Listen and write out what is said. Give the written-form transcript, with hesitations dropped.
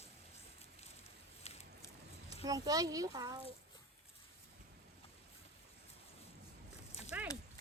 น้องเต้ยหิวข้าว ไป